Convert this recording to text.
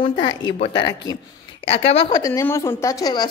Y botar aquí. Acá abajo tenemos un tacho de basura.